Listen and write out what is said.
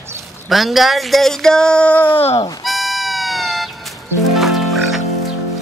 ભંગાર દઈ દો.